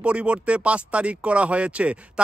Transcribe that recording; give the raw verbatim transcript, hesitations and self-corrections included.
পরিবর্তে পাঁচ তারিখ করা হয়েছে।